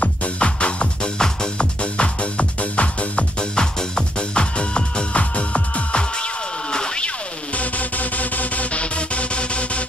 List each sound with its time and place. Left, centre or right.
0.0 s music: left
3.5 s music: left
6.7 s a sound: left
7.5 s music: left